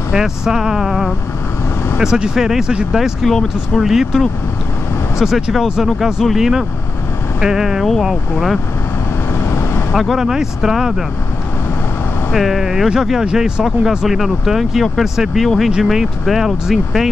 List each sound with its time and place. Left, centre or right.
0.1 s speech: centre
2.9 s speech: centre
5.2 s speech: centre
9.3 s vehicle: left
9.9 s speech: centre
12.3 s speech: centre